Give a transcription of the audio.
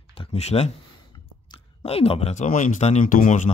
Tak myślę. No i dobra, to moim zdaniem tu można.